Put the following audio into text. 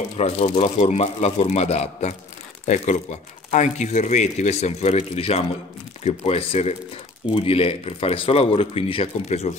Proprio la forma adatta. Eccolo qua. Anche i ferretti, questo è un ferretto, diciamo, che può essere utile per fare questo lavoro, e quindi c'è compreso.